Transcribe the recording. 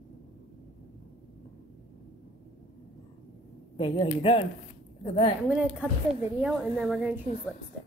There you go, you're done. Look at that. I'm going to cut the video and then we're going to choose lipstick.